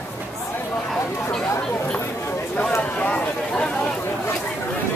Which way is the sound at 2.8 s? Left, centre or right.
Left.